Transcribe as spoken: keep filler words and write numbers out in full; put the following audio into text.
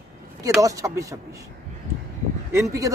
কে দশ ছাব্বিশ ছাব্বিশ, এনপিকে।